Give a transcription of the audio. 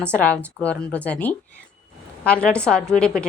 శ్రావణ శుక్రవారం రోజు అని. Already short video పెట్టాను.